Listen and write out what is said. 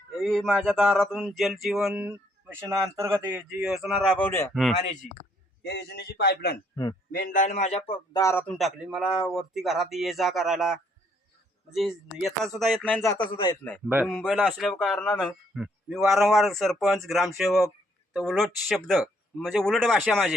ही माझ्या दारातून जलजीवन मिशन अंतर्गत जी योजना राबवल्या पाण्याची, त्या योजनेची pipeline main line माझ्या दारातून टाकली. मला वरती घरात ये जा करायला म्हणजे येता सुद्धा येत नाही आणि जाता सुद्धा येत नाही. मी मुंबईला असल्या कारणानं मी वारंवार सरपंच, ग्रामसेवक तर उलट शब्द म्हणजे उलट भाषा माझी.